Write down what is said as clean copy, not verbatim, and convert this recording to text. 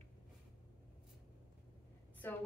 So